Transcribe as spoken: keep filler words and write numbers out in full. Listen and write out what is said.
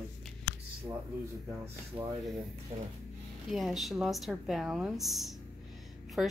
Sli- lose her balance, slide, and then kind of. Yeah, she lost her balance. First.